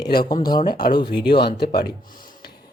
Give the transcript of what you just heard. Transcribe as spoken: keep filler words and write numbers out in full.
এরকম ধরনের আরও ভিডিও আনতে পারি।